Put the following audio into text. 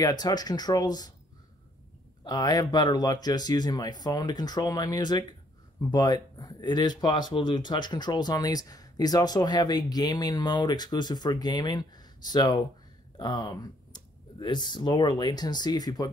Got touch controls. I have better luck just using my phone to control my music, but it is possible to do touch controls on these. These also have a gaming mode exclusive for gaming, so it's lower latency if you put